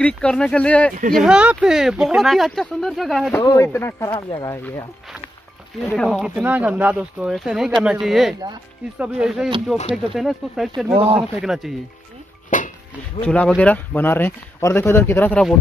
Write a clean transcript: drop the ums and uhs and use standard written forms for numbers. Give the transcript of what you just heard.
Picnic करने के लिए यहाँ पे बहुत ही अच्छा सुंदर जगह है। देखो इतना खराब जगह है ये देखो कितना गंदा दोस्तों, ऐसे नहीं करना चाहिए। इस सब ऐसे ही जो फेंक देते हैं ना, इसको साइड साइड में कम से कम फेंकना चाहिए। चूल्हा वगैरह बना रहे हैं और देखो इधर कितना सारा।